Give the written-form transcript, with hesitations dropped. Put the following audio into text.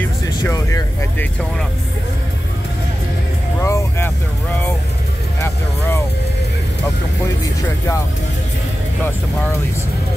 Davidson show here at Daytona. Row after row after row of completely tricked out custom Harleys.